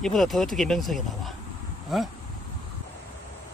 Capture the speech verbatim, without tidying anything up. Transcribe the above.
이보다 더 어떻게 명성이 나와? 어?